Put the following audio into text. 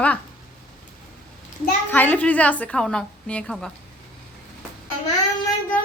বাবা খাইলে ফ্রিজে আছে, খাও নাও, নিয়ে খাও গা।